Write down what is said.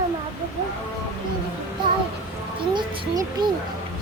Bugün.